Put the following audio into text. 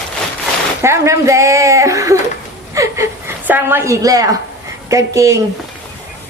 แถมแถมแถม สั่งมาอีกแล้ว กางเกง